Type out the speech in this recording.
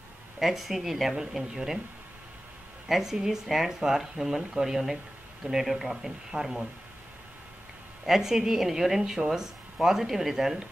HCG level in urine. HCG stands for human chorionic gonadotropin hormone. HCG in urine shows positive result.